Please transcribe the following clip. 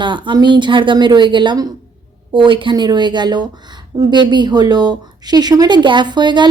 আমি ঝাড়গ্রামে রয়ে গেলাম, ও এখানে রয়ে গেল, বেবি হলো, সেই সময়টা গ্যাপ হয়ে গেল।